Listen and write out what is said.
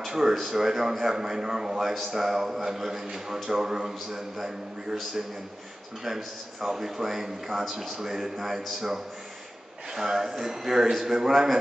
Tour, so I don't have my normal lifestyle. I'm living in hotel rooms and I'm rehearsing, and sometimes I'll be playing concerts late at night, so it varies. But when I'm at